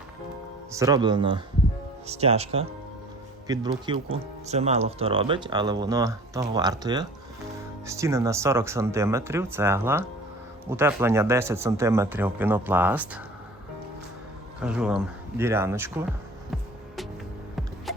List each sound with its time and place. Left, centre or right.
0.7 s speech: centre
14.6 s speech: centre
17.9 s a sound: centre